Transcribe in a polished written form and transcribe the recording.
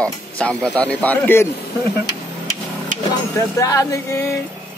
Sambatane Parkin. Tukang dadakan iki.